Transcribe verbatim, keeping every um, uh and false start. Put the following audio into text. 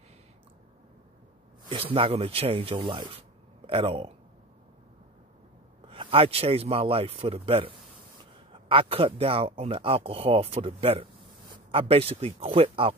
It's not gonna change your life at all. I changed my life for the better. I cut down on the alcohol for the better. I basically quit alcohol.